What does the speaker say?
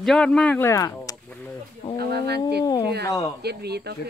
ยอดมากเลยอ่ะ โอ้ เอาประมาณเจ็ดเครือ 7 หวีต่อเครือ